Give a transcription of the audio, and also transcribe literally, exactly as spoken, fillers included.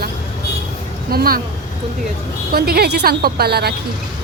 Mamma. कोणती घ्यायची? कोणती घ्यायची सांग पप्पाला राखी.